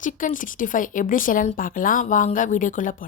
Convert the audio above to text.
Chicken 65 எப்படி செய்யலான்னு பார்க்கலாம். வாங்க வீடியோக்குள்ளே போகலாம்.